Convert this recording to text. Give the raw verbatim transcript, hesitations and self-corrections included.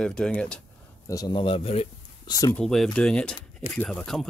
Of doing it. There's another very simple way of doing it if you have a compass.